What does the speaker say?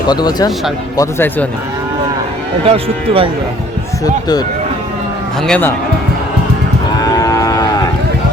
কত বলছেন? কত চাইছে উনি? এটা 70 ভাঙবে। 70 ভাঙে না।